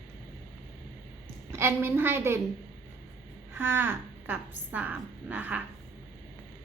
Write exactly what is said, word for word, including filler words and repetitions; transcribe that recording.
แอดมินให้เด่น ห้า กับ สาม นะคะ